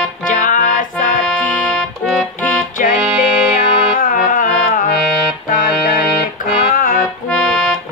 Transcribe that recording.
जा साथी उठी चलिया तादन खाकू।